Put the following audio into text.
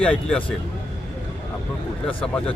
ऐकली असेल, आपण कुठल्या समाजात.